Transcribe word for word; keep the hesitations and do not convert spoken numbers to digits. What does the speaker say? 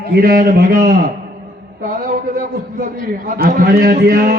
किरण भगत. टाळ्या होत्या त्या कुस्तीसाठी. आखाड्यात या.